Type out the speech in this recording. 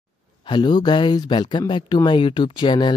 Hello guys, welcome back to my YouTube channel.